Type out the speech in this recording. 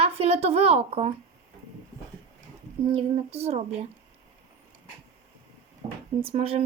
Fioletowe oko. Nie wiem, jak to zrobię. Więc może.